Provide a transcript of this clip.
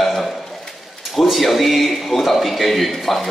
好似有啲好特別嘅緣分。